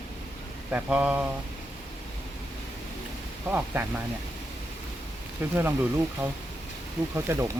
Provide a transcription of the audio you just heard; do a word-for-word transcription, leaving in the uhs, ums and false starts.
แต่พอ เขาออกจันทร์มาเนี่ย เพื่อนๆลองดูลูกเขา ลูกเขาจะดก